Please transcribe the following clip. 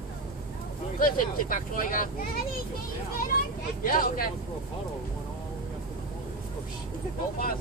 佢食唔食白菜㗎？ Daddy, can you get our Yeah, okay. Through a puddle and went all the way up to the corner. 冇翻。